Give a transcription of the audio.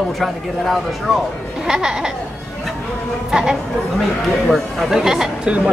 Trying to get it out of the straw. Let me get where I think it's too much.